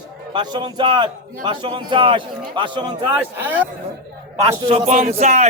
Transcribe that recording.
550, 550, 550, 550।